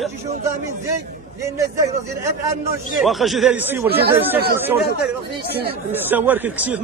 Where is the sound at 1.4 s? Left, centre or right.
Centre.